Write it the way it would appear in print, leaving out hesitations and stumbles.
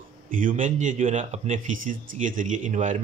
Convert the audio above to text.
Human ये जो है ना अपने फीसिस के ज़रिए इन्वायरमेंट।